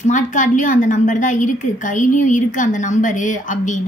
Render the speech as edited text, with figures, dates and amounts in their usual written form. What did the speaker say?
Smart கார்ட்லேயும் அந்த number தான் இருக்குது, கையிலையும் இருக்குது அந்த நம்பரு அப்படின்னா.